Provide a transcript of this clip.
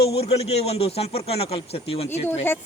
ಊರುಗಳಿಗೆ ಒಂದು ಸಂಪರ್ಕವನ್ನು ಕಲ್ಪಿಸುತ್ತೆ ಈ ಒಂದು ಇದು ಸೇತುವೆ?